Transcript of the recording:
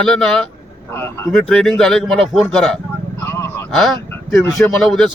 झालं ना, तुम्ही ट्रेनिंग झाले की मला फोन करा. हा, ते विषय मला उद्या.